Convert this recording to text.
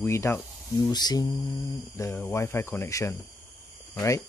Without using the Wi-Fi connection. Alright.